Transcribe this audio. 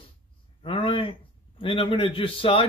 All right. And I'm going to just side